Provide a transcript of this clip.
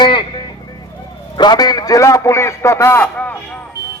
গ্রামীণ জেলা পুলিশ তথা।